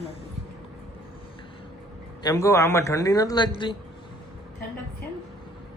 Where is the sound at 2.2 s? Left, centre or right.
Centre.